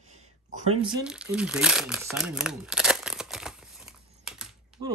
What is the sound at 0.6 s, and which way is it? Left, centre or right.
Speech, centre.